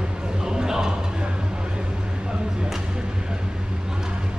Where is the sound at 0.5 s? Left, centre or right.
Right.